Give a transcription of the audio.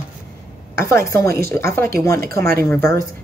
I feel like someone is, I feel like it wanted to come out in reverse.